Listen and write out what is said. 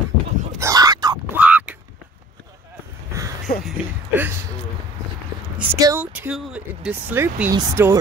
What the fuck? Let's go to the Slurpee store.